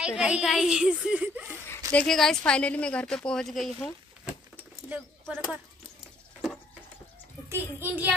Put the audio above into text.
Hi guys, देखिए guys, finally मैं घर पे पहुंच गई हूँ। इंडिया।